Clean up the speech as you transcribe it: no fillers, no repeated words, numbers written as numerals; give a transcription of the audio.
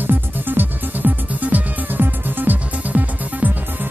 (no speech)